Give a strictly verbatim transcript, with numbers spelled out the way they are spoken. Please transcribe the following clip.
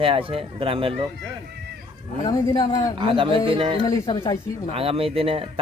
আছে গ্রামের লোক। আগামী দিনে আমরা আগামী দিনে- এমএলএ হিসাবে চাইছি। আগামী দিনে।